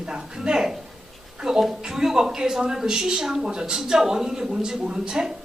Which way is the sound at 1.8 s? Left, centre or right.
Centre.